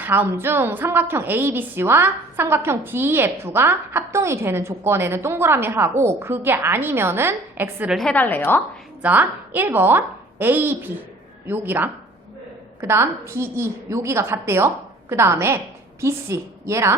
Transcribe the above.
다음 중 삼각형 ABC와 삼각형 DEF가 합동이 되는 조건에는 동그라미 하고 그게 아니면은 X를 해달래요. 자, 1번 AB 여기랑 그 다음 DE 여기가 같대요. 그 다음에 BC 얘랑.